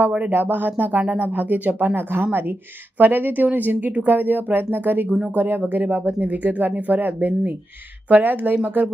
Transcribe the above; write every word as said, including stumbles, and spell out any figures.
વડે ડાબા હાથના કાંડાના ભાગે ચપ્પાના ઘા મારી ફરિયાદી તેઓની જિંદગી ટૂંકાવી દેવા પ્રયત્ન કરી ગુનો કર્યા વગેરે બાબતની વિગતવારની ફરિયાદ બેનની ફરિયાદ લઈ મકરપુરા.